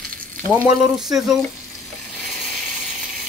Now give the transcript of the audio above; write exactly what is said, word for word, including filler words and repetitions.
One more little sizzle.